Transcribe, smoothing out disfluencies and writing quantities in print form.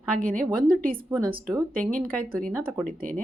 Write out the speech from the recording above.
ಹಾಗೆಯೇ 1 ಟೀ ಸ್ಪೂನಷ್ಟು ತೆಂಗಿನಕಾಯಿ ತುರಿನ ತಗೊಂಡಿದ್ದೇನೆ.